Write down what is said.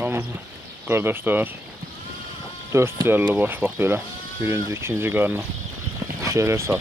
Qardaşlar, 450 baş bax belə. Birinci, ikinci qarnı şeylər satılır.